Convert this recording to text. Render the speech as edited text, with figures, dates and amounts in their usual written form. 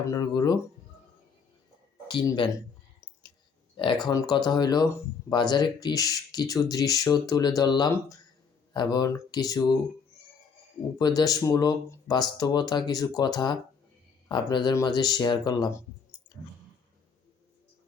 আপনার গরু কিনবেন। এখন কথা হইল, বাজারে কিছু দৃশ্য তুলে ধরলাম এবং কিছু উপদেশমূলক বাস্তবতা কিছু কথা আপনাদের মাঝে শেয়ার করলাম।